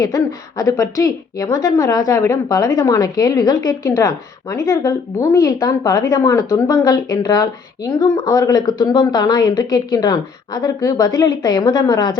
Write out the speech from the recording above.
நசிகேதன் அது பற்றி யமதர்ம ராஜாவிடம் பலவிதமான கேள்விகள் கேட்கின்றான். மனிதர்கள் பூமியில் தான் பலவிதமான துன்பங்கள் என்றால் இங்கும் அவர்களுக்கு துன்பம் தானா என்று கேட்கின்றான். அதற்கு பதிலளித்த யமதர்மராஜா.